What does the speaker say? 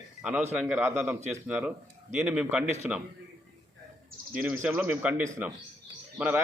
అనవసరంగా రాద్ధాంతం చేస్తున్నారు. దీన్ని మేము ఖండిస్తున్నాం. దీని విషయంలో మేము ఖండిస్తున్నాం. మన.